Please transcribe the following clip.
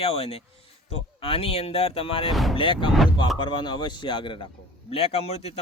હોય ને, તો આની અંદર તમારે બ્લેક અમૃત વાપરવાનો અવશ્ય આગ્રહ રાખો. બ્લેક અમૃત.